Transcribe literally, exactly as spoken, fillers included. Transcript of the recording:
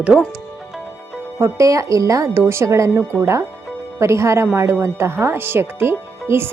ಹೊಟ್ಟೆಯ ಎಲ್ಲ ದೋಷಗಳನ್ನು ಕೂಡ ಪರಿಹಾರ ಮಾಡುವಂತಹ ಶಕ್ತಿ ಈ.